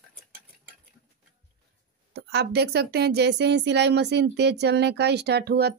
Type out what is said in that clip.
तो आप देख सकते हैं जैसे ही सिलाई मशीन तेज चलने का स्टार्ट हुआ।